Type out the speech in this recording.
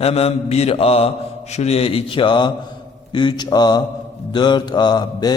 Hemen 1A, şuraya 2A, 3A, 4A,